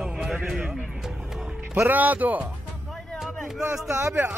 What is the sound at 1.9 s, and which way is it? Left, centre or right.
Speech, right.